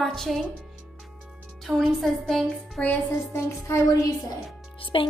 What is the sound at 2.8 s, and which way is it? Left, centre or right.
Music, left.